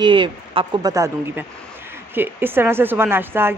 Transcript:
ये आपको बता दूंगी मैं कि इस तरह से सुबह नाश्ता।